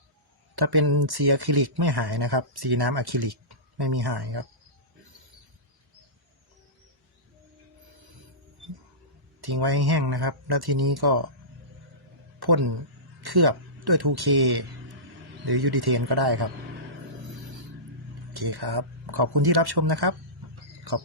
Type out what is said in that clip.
ถ้าเป็นสีอะคริลิกไม่หายนะครับ สีน้ำอะคริลิกไม่มีหายครับ ทิ้งไว้ให้แห้งนะครับ แล้วทีนี้ก็ พ่นเคลือบด้วย 2K หรือยูดีเทนก็ได้ครับ โอเคครับ ขอบคุณที่รับชมนะครับ ขอบ